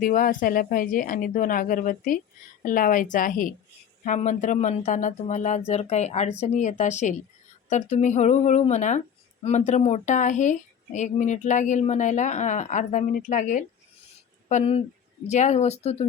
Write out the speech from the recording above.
दिवा असायला पाहिजे आणि 2 अगरबत्ती लावायचा आहे. हा मंत्र म्हणताना तुम्हाला जर काही अडचणी येत असेल तर तुम्ही हळूहळू म्हणा. मंत्र मोठा आहे, 1 मिनिट लागेल म्हणायला, अर्धा मिनिट लागेल. पण ज्या वस्तू.